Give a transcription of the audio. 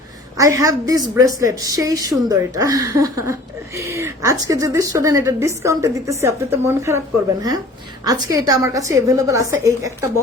I have this bracelet, সেই সুন্দর এটা। আজকে যদি শোনেন এটা ডিসকাউন্টে দিতেছি, আপনি তো মন খারাপ করবেন। হ্যাঁ, আজকে এটা আমার কাছে এভেলেবল আছে, এই একটা।